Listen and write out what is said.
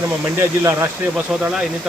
ನಮ್ಮ ಮಂಡ್ಯ ಜಿಲ್ಲಾ ರಾಷ್ಟ್ರೀಯ ಬಸವದಳ ಇನ್ನಿತರ.